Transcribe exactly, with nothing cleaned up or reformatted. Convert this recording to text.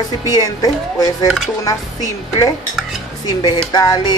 Recipiente, puede ser tuna simple, sin vegetales.